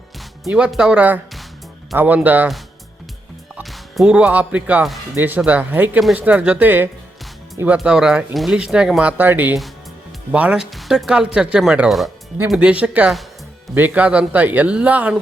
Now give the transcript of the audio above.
ಇವತ್ತವರ ಆ ಒಂದು ಪೂರ್ವ ಆಫ್ರಿಕಾ ದೇಶದ ಹೈ ಕಮಿಷನರ್ ಜೊತೆ ಇವತ್ತು ಅವರ ಇಂಗ್ಲೀಷ್ನಾಗ ಮಾತಾಡಿ ಭಾಳಷ್ಟು ಕಾಲ ಚರ್ಚೆ ಮಾಡ್ರಿ ಅವರು. ನಿಮ್ಮ ದೇಶಕ್ಕೆ ಬೇಕಾದಂಥ ಎಲ್ಲ.